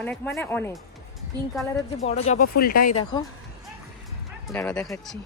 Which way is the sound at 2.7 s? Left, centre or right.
Left.